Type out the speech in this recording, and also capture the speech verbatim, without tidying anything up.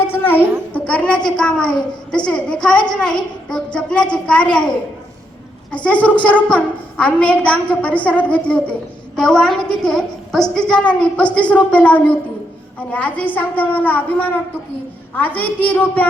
नाही तर करण्याचे काम आहे, तसे देखाव्याचे नाही तर जपण्याचे कार्य आहे. असेच वृक्षारोपण आम्ही एकदा आमच्या परिसरात घेतले होते, तेव्हा आम्ही तिथे पस्तीस जणांनी पस्तीस रोपे लावली होती. आणि आजही सांगता मला अभिमान वाटतो की आजही ती रोपे.